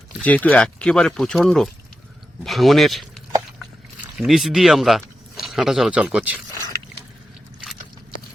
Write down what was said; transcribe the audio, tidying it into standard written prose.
যেহেতু একেবারে প্রচণ্ড ভাঙনের নিচ দিয়ে আমরা হাঁটা চলাচল করছি।